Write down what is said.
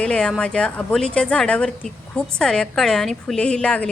या माझ्या अबोलीच्या झाडावरती खूप साऱ्या कळ्या आणि फुलेही लागली.